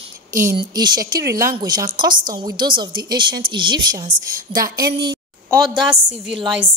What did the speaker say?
In Itsekiri language and custom with those of the ancient Egyptians than any other civilization.